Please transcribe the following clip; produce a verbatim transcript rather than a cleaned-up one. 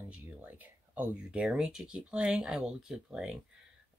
You like, oh, you dare me to keep playing? I will keep playing.